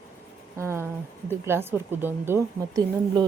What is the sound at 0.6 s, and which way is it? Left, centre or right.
Speech, centre.